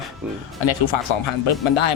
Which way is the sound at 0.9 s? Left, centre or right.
Left.